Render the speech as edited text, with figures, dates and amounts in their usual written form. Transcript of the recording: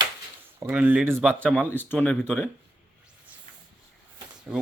ওখানে লেডিস বাচ্চা মাল স্টোনের ভিতরে। এবং